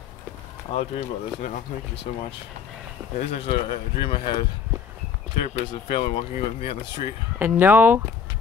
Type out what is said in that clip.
I'll dream about this now. Thank you so much. It is actually a dream I had. Therapist and family walking with me on the street. And no.